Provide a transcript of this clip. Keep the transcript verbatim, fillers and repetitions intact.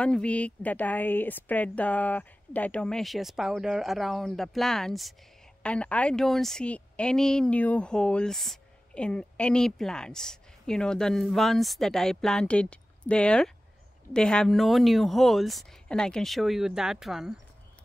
One week that I spread the diatomaceous powder around the plants, and I don't see any new holes in any plants. You know, the ones that I planted there, they have no new holes, and I can show you that one.